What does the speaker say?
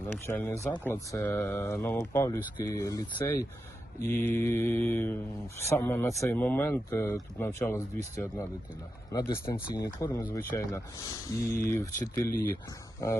Навчальний заклад, це Новопавлівський ліцей. І саме на цей момент тут навчалась 201 дитина. На дистанційній формі, звичайно, і вчителі.